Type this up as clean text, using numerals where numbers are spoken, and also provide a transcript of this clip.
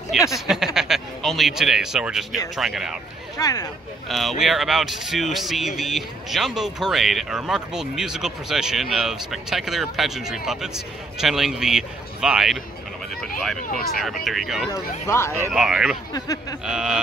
Yes. Only today, so we're just trying it out. Trying it out. We are about to see the Jumbo Parade, a remarkable musical procession of spectacular pageantry puppets channeling the vibe. I don't know why they put vibe in quotes there, but there you go. The vibe. The vibe.